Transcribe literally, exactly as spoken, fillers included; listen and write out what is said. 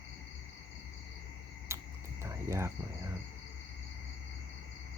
ถ่ายยากหน่อยนะครับ